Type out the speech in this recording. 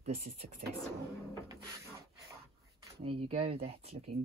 This is successful. There you go, that's looking